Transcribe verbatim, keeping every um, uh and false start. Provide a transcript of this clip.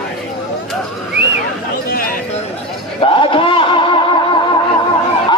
కాకా!